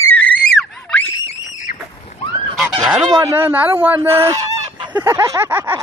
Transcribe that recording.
I don't want none. I don't want none.